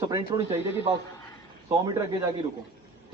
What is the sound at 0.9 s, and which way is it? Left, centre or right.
A man's voice, centre.